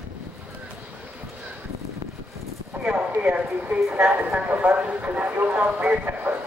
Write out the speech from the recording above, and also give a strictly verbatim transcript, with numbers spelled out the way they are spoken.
P L T S D C connect essential buses to the fuel cells for your checklist.